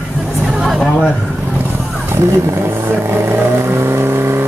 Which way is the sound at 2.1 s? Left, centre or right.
Right.